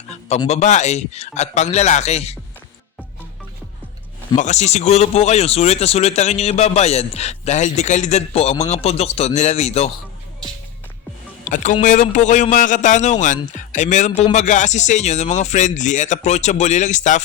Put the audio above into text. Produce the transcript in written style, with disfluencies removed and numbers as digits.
Pangbabae at panglalaki. Makasisiguro po kayong sulit na sulit ang inyong ibabayad dahil dekalidad po ang mga produkto nila rito. At kung meron po kayong mga katanungan, ay meron pong mag-a-assist sa inyo ng mga friendly at approachable nilang staff.